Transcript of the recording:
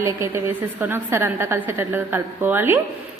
అయితే వేసేసుకొని ఒకసారి అంతా కలిసేటట్లుగా కలుపుకోవాలి.